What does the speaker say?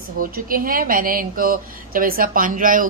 हो चुके हैं। मैंने इनको जब इसका पानी ड्राई हो।